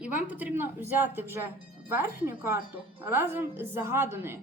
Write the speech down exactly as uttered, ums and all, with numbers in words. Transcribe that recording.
І вам потрібно взяти вже верхню карту разом з загаданою.